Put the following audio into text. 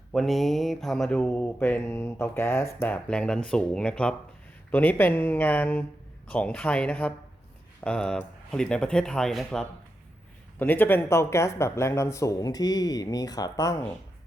วันนี้พามาดูเป็นเตาแก๊สแบบแรงดันสูงนะครับ ตัวนี้เป็นงานของไทยนะครับ ผลิตในประเทศไทยนะครับ ตัวนี้จะเป็นเตาแก๊สแบบแรงดันสูงที่มีขาตั้ง